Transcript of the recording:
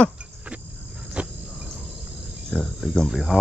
Yeah, they're gonna be hard.